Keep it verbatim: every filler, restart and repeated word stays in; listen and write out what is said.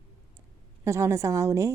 နှစ်ထောင့်နှစ်ဆယ့်ငါးခုနှစ်။